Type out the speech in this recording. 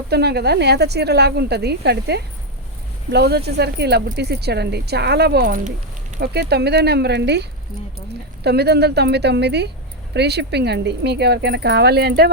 చెప్తున్నా కదా, నేత చీర లాగా ఉంటుంది కడితే. బ్లౌజ్ వచ్చేసరికి ఇలా బుట్టీస్ ఇచ్చాడండి, చాలా బాగుంది. ఓకే, 9వ నెంబర్ అండి, 999 ఫ్రీ షిప్పింగ్ అండి. మీకు ఎవరికైనా కావాలి అంటే.